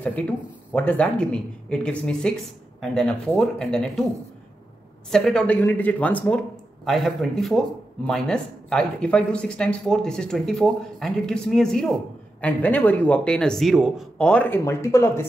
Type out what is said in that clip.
32. What does that give me? It gives me 6 and then a 4 and then a 2. Separate out the unit digit once more. I have 24 minus, if I do 6 times 4, this is 24, and it gives me a 0. And whenever you obtain a 0 or a multiple of this